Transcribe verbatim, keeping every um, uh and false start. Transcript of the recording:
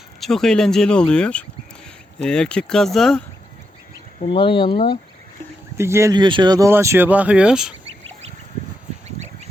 Çok eğlenceli oluyor. Ee, erkek kaz da bunların yanına bir geliyor, şöyle dolaşıyor, bakıyor.